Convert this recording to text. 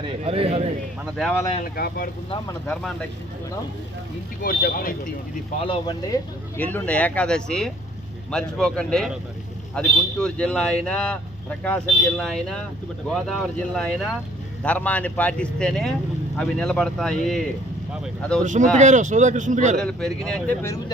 హరే హరే. మన దేవాలయాలను కాపాడుకుందాం, మన ధర్మాన్ని రక్షించుకుందాం. ఇంటికి ఒకటి చెప్పండి, ఇది ఫాలో అవ్వండి. ఎల్లుండి ఏకాదశి మర్చిపోకండి. అది గుంటూరు జిల్లా అయినా, ప్రకాశం జిల్లా అయినా, గోదావరి జిల్లా అయినా ధర్మాన్ని పాటిస్తేనే అవి నిలబడతాయి. కృష్ణమూర్తి గారు, సోదా కృష్ణమూర్తి గారు. గొర్రెలు పెరిగినాయి అంటే పెరుగుతాయి.